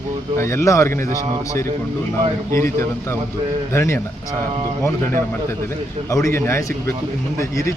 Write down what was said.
ಎಲ್ಲ ಆರ್ಗನೈಸೇಷನ್ ಅವರು ಸೇರಿಕೊಂಡು ನಾವು ಈ ರೀತಿಯಾದಂಥ ಒಂದು ಧರಣಿಯನ್ನು, ಒಂದು ಮೌನ ಧರಣಿಯನ್ನು ಮಾಡ್ತಾ ಇದ್ದೇವೆ. ಅವರಿಗೆ ನ್ಯಾಯ ಸಿಗಬೇಕು. ಇನ್ನು ಮುಂದೆ ಈ ರೀತಿ.